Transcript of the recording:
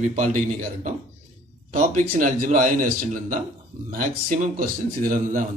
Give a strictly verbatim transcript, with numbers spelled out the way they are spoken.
பாலிடெக்னிக்காக இருக்கட்டும், டாபிக்ஸ் இன் algebra iron அசிஸ்டன்ட்லேருந்து தான் maximum questions இதுலேருந்து தான்.